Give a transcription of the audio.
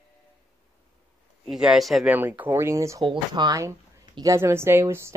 You guys have been recording this whole time? You guys have been staying with.